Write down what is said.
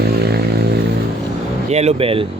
Yellow Bell.